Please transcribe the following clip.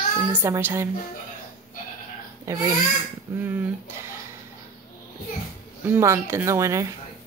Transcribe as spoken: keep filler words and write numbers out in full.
in the summertime. Every mm, month in the winter.